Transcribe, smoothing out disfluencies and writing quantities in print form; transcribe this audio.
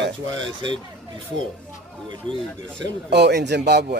That's why I said before we were doing the same thing. Oh, in Zimbabwe.